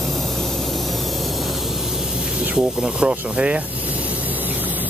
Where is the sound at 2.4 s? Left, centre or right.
Centre.